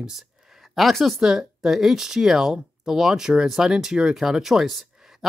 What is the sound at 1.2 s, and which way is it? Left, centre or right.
Speech, centre.